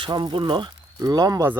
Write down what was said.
সম্পূর্ণ লম্বা।